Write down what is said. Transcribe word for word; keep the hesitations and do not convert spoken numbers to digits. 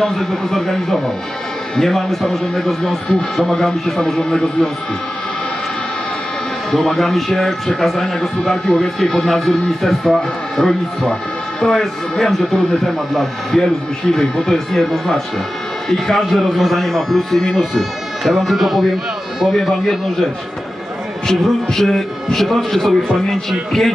Związek by to zorganizował. Nie mamy samorządnego związku, domagamy się samorządnego związku. Domagamy się przekazania gospodarki łowieckiej pod nadzór Ministerstwa Rolnictwa. To jest, wiem, że trudny temat dla wielu z myśliwych, bo to jest niejednoznaczne. I każde rozwiązanie ma plusy i minusy. Ja wam tylko powiem, powiem wam jedną rzecz. Przywró- przy, przytoczcie sobie w pamięci pięć